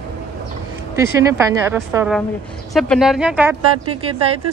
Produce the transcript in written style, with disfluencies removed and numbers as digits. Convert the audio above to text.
Di sini banyak restoran. Sebenarnya tadi kita itu